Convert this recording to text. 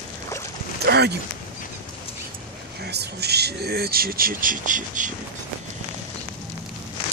Ah, you asshole. Shit, shit, shit, shit, shit, shit.